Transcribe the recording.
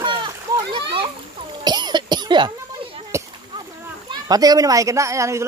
Monyet loh. Ya. Pati kami namai kena anu itu.